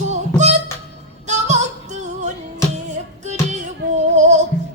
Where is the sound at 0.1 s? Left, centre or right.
Right.